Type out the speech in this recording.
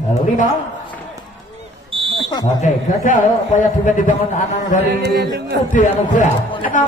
5. Oke, gagal upaya defense dibangun anak dari UD Anugrah.